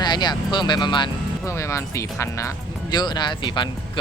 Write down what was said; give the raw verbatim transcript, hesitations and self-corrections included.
ไอเนี่ยเพิ่มไปประมาณเพิ่มไปประมาณ สี่พัน นะ เยอะนะ สี่พัน เกือบ